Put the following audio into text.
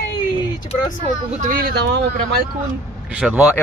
Ej, čeprav smo ugotovili, da imamo premalo kun. Še 2.